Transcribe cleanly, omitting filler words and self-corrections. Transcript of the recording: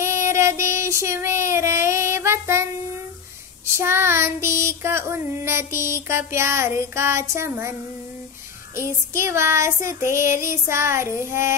मेरा देश मेरा ये वतन, शांति का उन्नति का प्यार का चमन, इसके वास्ते निसार है।